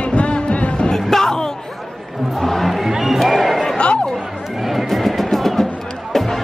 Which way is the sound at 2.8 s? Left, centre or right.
Centre.